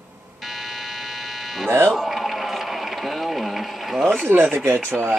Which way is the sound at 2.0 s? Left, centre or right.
Centre.